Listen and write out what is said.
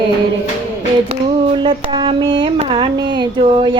રે. એ ઝૂલતા મેં માને જોયા.